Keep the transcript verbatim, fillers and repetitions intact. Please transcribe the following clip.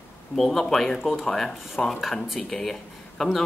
冇凹位嘅高台咧放近自己嘅。咁。